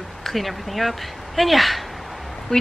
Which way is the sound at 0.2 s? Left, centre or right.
Centre.